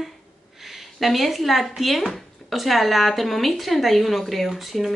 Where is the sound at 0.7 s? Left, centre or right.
Centre.